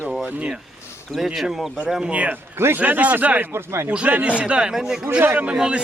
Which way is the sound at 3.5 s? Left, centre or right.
Right.